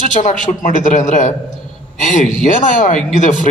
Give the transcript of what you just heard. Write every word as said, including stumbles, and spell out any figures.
ಚೆನ್ನಾಗಿ ಶೂಟ್ ಮಾಡಿದ್ದಾರೆ ಅಂದರೆ, ಏ ಏನಯ್ಯ ಹಿಂಗಿದೆ.